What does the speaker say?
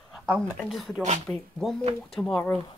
I'm gonna end this video. I'll make one more tomorrow.